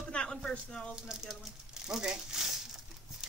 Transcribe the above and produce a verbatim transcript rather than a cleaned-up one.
Open that one first, and I'll open up the other one. Okay.